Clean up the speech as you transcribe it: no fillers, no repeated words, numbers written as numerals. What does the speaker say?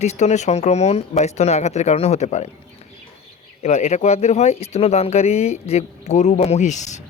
স্তনের সংক্রমণ বা স্তনে আঘাতের কারণে হতে পারে। এবার এটা কাদের হয়? স্তন্যদানকারী যে গরু বা মহিষ।